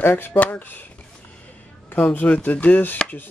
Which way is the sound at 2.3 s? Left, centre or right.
Left.